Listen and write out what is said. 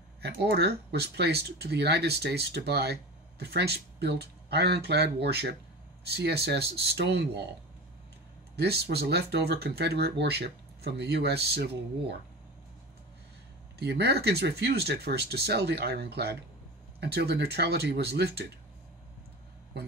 An order was placed to the United States to buy the French-built ironclad warship CSS Stonewall. This was a leftover Confederate warship from the U.S. Civil War. The Americans refused at first to sell the ironclad until the neutrality was lifted. When